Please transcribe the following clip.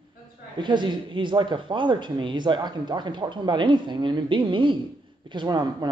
That's right. Because he's like a father to me. He's like, I can talk to him about anything and be me. Because when I'm